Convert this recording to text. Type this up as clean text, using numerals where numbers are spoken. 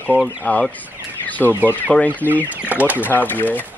Called out. So, but currently what we have here